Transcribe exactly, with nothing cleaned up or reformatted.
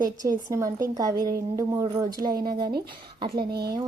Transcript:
తెచ్చేసినామంటే ఇంకా అవి రెండు మూడు రోజులు అయినా కానీ అట్లనే.